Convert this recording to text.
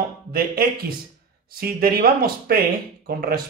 De x. Si derivamos p con respecto